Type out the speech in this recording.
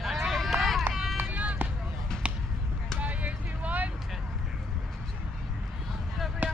Got your 2-1.